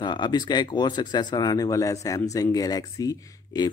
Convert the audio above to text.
अब इसका एक और सक्सेसर आने वाला है सैमसंग गैलेक्सी A।